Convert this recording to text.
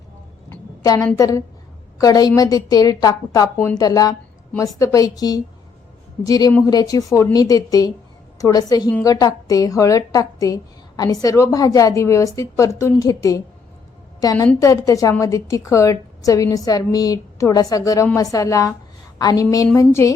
त्यानंतर कढईमध्ये तेल तापून त्याला मस्तपैकी जिरे मोहऱ्याची फोडणी देते. थोडंसं हिंग टाकते, हळद टाकते आणि सर्व भाज्या आधी व्यवस्थित परतून घेते. त्यानंतर त्याच्यामध्ये तिखट, चवीनुसार मीठ, थोडासा गरम मसाला आणि मेन म्हणजे.